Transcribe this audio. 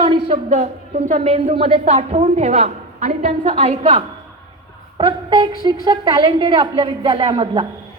आणि शब्द तुमच्या मेंदूमध्ये साठवून ठेवा आणि त्यांचं ऐका. प्रत्येक शिक्षक टॅलेंटेड आहे आपल्या विद्यालयामधला.